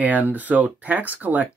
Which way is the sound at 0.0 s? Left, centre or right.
Right.